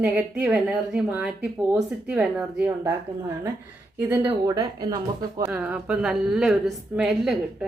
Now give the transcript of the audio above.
Negative energy മാറ്റി positive energy ഉണ്ടാക്കുന്നതാണ്. ഇതിൻ്റെ കൂടെ നമുക്ക് അപ്പം നല്ലൊരു സ്മെല്ല് കിട്ടും.